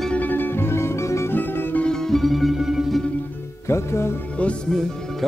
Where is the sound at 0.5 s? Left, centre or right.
Left.